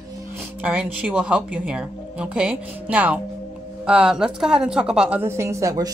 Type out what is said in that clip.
All right, and she will help you here. Okay, now let's go ahead and talk about other things that we're